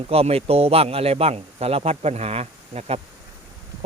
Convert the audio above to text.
ก็ไม่โตบ้างอะไรบ้างสารพัดปัญหานะครับ